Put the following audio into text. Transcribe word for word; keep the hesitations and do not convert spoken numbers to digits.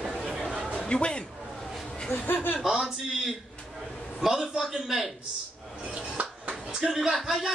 You win! Auntie motherfucking Mace. It's gonna be back. How you guys?